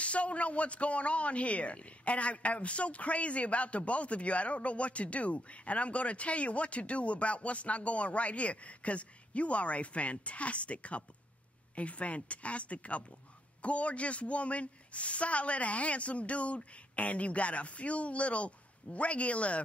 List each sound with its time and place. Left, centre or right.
0.0 s speech: left